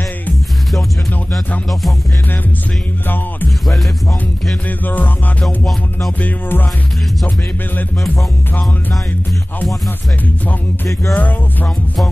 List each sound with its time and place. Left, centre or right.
1.7 s music: centre
3.4 s music: centre
4.6 s music: left
6.2 s music: left
11.1 s music: left